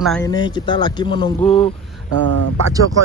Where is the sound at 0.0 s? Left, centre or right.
Centre.